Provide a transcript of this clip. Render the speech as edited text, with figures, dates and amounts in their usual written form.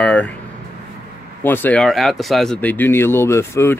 Once they are at the size that they do need a little bit of food,